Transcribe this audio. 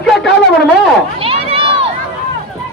కాదా మనము?